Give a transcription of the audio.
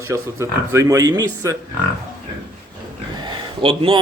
Зараз оце тут займає місце. Одна.